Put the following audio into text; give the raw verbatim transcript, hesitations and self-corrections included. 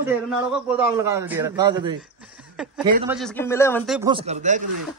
देखने वालों का गोदाम लगा के दे रखा कदे खेत में जिसकी मिले वंते फुस कर दे।